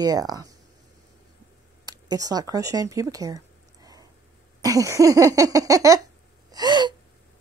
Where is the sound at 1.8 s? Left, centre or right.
Centre.